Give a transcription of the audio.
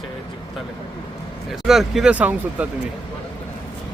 जिखतले. Sir, कितें सांगूंक सोदता तुमी?